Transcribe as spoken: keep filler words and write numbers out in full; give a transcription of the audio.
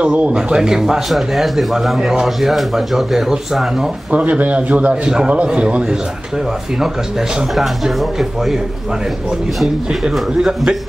Olona, È quel che passa ad est va all'Ambrosia, il va giù de Rozzano. Quello che viene giù dalla Esatto, circonvallazione. Esatto, e va fino a Castel Sant'Angelo che poi va nel Po di là. Sì, allora,